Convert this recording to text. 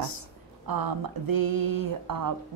The